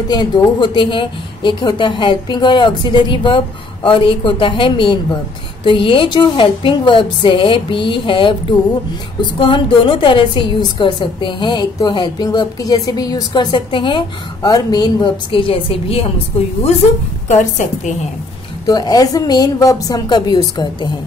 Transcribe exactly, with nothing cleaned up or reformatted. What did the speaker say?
होते हैं, दो होते हैं, एक होता है हेल्पिंग और ऑक्सिलरी वर्ब और एक होता है मेन वर्ब। तो ये जो हेल्पिंग वर्ब्स है B, have, do, उसको हम दोनों तरह से यूज कर सकते हैं। एक तो हेल्पिंग वर्ब के जैसे भी यूज कर सकते हैं और मेन वर्ब्स के जैसे भी हम उसको यूज कर सकते हैं। तो as main verbs हम कब यूज करते हैं?